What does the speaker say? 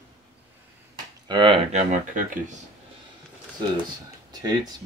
Alright, I got my cookies. This is Tate's